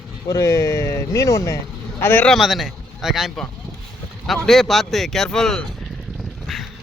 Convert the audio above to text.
ஒரு மீன் ஒன்று. அதை எறா மதனே, அதை காமிப்போம். அப்படியே பார்த்து கேர்ஃபுல்.